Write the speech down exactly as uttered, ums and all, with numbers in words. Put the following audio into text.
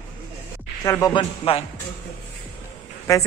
चल बबन बाय। पैसे।